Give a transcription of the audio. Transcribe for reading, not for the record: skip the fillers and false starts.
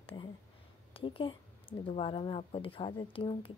हैं। ठीक है, दोबारा मैं आपको दिखा देती हूँ कि।